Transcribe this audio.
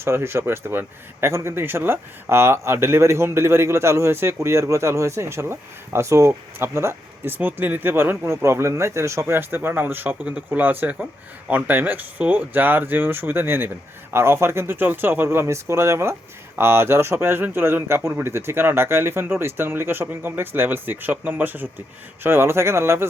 সরাসরি শপে আসতে পারেন। এখন কিন্তু ইনশাল্লাহ ডেলিভারি, হোম ডেলিভারিগুলো চালু হয়েছে, কুরিয়ারগুলো চালু হয়েছে ইনশাল্লাহ। সো আপনারা স্মুথলি নিতে পারবেন, কোনো প্রবলেম নাই। তাহলে শপে আসতে পারেন, আমাদের শপও কিন্তু খোলা আছে এখন অন টাইমে। সো যার যেভাবে সুবিধা নিয়ে নেবেন। আর অফার কিন্তু চলছে, অফারগুলো মিস করা যাবে না। আর যারা শপে আসবেন চলে আসবেন কাপড় বিডিতে, ঠিকানা Dhaka Elephant Road, Eastern Mallika shopping complex, level 6, shop number 66। সবাই ভালো থাকেন, আল্লাহ হাফেজ।